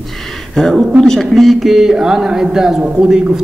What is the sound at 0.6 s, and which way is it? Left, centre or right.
Speech, centre.